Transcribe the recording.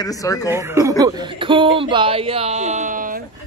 In a circle. Kumbaya.